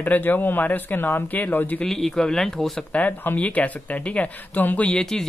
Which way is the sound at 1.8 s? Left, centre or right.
Centre.